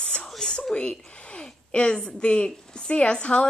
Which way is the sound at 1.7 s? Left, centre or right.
Left.